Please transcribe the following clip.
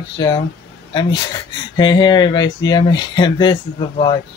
Show. I mean, hey everybody, it's and this is the vlog.